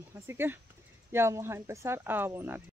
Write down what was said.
Así que ya vamos a empezar a abonar.